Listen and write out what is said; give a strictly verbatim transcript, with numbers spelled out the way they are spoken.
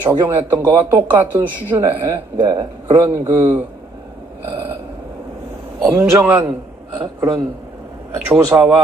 적용했던 거와 똑같은 수준의 네. 그런 그 어, 엄정한 어, 그런 조사와.